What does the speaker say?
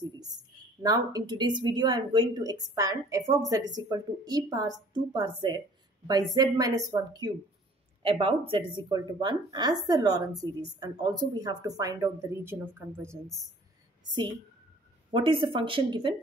Series. Now in today's video, I am going to expand f of z is equal to e power 2 power z by z minus 1 cube about z is equal to 1 as the Laurent series, and also we have to find out the region of convergence. See, what is the function given?